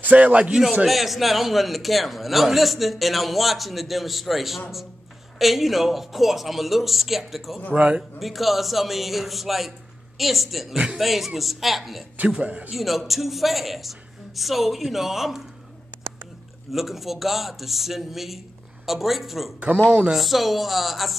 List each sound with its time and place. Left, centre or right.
0.0 s a man's voice: right
0.5 s a man's voice: centre
7.7 s speech: right
8.2 s a man's voice: centre
12.4 s speech: right
12.7 s a man's voice: centre
16.7 s a man's voice: centre
19.9 s speech: right
20.2 s a man's voice: centre